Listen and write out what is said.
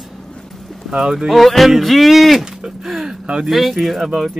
How do you OMG! Feel? How do you feel about